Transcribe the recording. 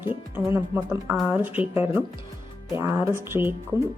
അങ്ങനെ നമുക്ക് മൊത്തം 6 സ്ട്രീക്കായിരുന്നു. 6 സ്ട്രീക്കും.